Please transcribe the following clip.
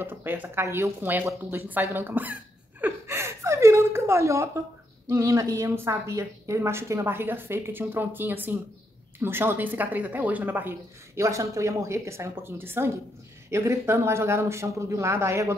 Tropeça, caiu com égua tudo, a gente sai virando cambalhota. Sai virando cambalhota. Menina, e eu não sabia. Eu machuquei minha barriga feia, porque tinha um tronquinho assim no chão. Eu tenho cicatriz até hoje na minha barriga. Eu achando que eu ia morrer, porque saiu um pouquinho de sangue. Eu gritando lá, jogada no chão de um lado, a égua.